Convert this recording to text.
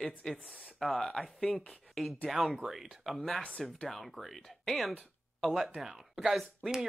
It's I think a downgrade, a massive downgrade, and a letdown. But guys, leave me your